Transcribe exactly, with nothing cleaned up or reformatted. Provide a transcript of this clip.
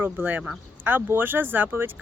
Проблема. А Божа заповідь.